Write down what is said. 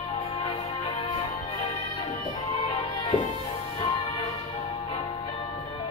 (no speech)